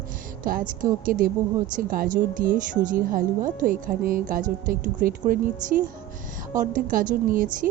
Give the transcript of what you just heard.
তো আজকে ওকে দেবো হচ্ছে গাজর দিয়ে সুজির হালুয়া। তো এখানে গাজরটা একটু গ্রেট করে নিচ্ছি, অর্ধেক গাজর নিয়েছি।